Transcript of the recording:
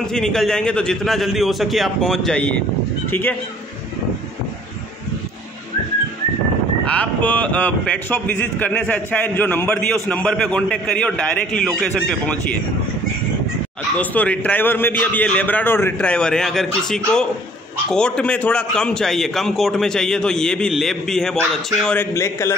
ही निकल जाएंगे, तो जितना जल्दी हो सके आप पहुंच जाइए, ठीक है। आप pet shop visit करने से अच्छा है जो नंबर दिए उस नंबर पे कांटेक्ट करिए और डायरेक्टली लोकेशन पे पहुंचिए। दोस्तों रिट्राइवर में भी अब ये लेब्राडोर रिट्राइवर है। अगर किसी को कोट में थोड़ा कम चाहिए, कम कोट में चाहिए तो ये भी लेब भी है, बहुत अच्छे हैं। और एक ब्लैक कलर।